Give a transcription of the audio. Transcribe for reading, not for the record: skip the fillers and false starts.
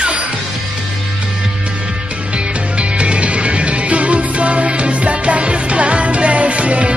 Tu sonrisa tan resplandeciente.